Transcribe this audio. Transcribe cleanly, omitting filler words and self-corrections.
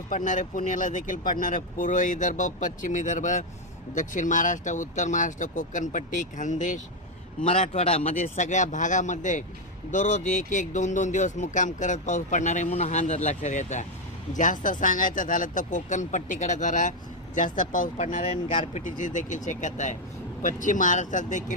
पडणारे, पुण्याला देखील पडणारे, पूर्व विदर्भ, पश्चिम विदर्भ, दक्षिण महाराष्ट्र, उत्तर महाराष्ट्र, कोकणपट्टी, खानदेश, मराठवाडामध्ये सगळ्या भागामध्ये दररोज एक एक दोन दोन दिवस मुक्काम करत पाऊस पडणार आहे, म्हणून हा अंदाज लक्षात घ्यायचा. जास्त सांगायचं झालं तर कोकणपट्टीकडे जरा जास्त पाऊस पडणार आहे आणि गारपिटीची देखील शक्यता आहे. पश्चिम महाराष्ट्रात देखील.